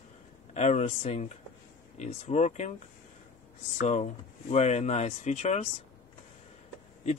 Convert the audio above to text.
Everything is working, so very nice features. It